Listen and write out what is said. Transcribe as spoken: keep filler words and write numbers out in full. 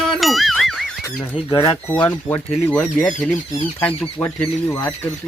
નહીં ગળા ખોવાનું, પોટ ઠેલી હોય, બે ઠેલી પૂરું થાય ને તું પોટ ઠેલીની વાત કરતું.